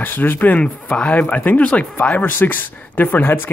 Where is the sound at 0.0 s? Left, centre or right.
Left.